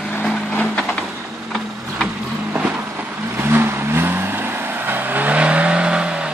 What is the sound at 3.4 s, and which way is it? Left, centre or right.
Vehicle, right.